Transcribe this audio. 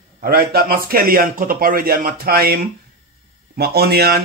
Alright, that my scallion cut up already, and my thyme, my onion.